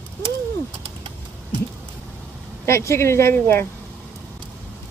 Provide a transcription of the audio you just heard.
That chicken is everywhere.